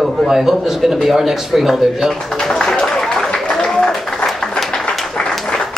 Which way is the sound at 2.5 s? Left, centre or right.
Centre.